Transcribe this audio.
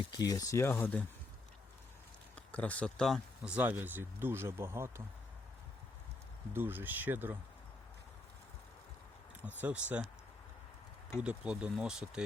Такі ось ягоди. Красота, зав'язі дуже багато, дуже щедро. Оце все буде плодоносити.